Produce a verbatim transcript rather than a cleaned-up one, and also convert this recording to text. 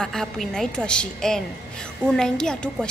App inaitwa Shein. Unaingia tu kwa.